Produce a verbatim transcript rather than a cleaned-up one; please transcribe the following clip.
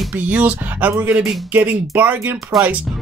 P Us, and we're gonna be getting bargain price.